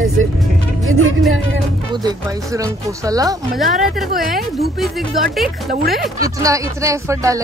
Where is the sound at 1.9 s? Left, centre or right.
Centre.